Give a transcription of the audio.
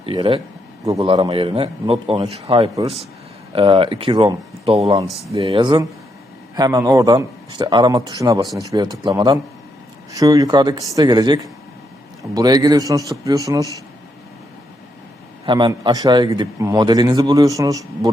Yere, Google arama yerine Note 13 Hypers 2 ROM Downloads diye yazın. Hemen oradan işte arama tuşuna basın hiçbir yere tıklamadan. Şu yukarıdaki site gelecek. Buraya geliyorsunuz, tıklıyorsunuz. Hemen aşağıya gidip modelinizi buluyorsunuz.